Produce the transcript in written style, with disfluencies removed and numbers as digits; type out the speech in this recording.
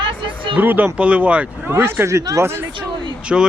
Брудом поливають. Ви скажіть, вас чоловік.